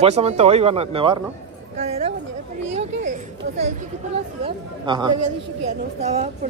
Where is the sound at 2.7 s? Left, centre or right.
Right.